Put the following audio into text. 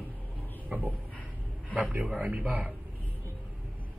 ระบบ แบบเดียวกับอะมีบา